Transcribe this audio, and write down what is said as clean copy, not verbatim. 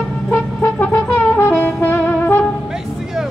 Maceo.